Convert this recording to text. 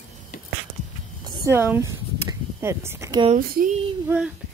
So, let's go see what.